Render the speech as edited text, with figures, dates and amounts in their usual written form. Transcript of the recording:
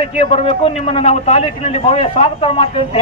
ಬರಬೇಕು, ನಿಮ್ಮನ್ನು ನಾವು ತಾಲೂಕಿನಲ್ಲಿ ಭವ್ಯ ಸ್ವಾಗತ ಮಾಡ್ತೀವಿ ಅಂತ.